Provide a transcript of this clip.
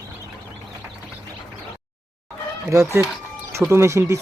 এটা হচ্ছে ছোটো মেশিনটি।